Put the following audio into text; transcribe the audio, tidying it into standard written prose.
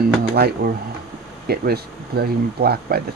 The light will get risk getting blocked by the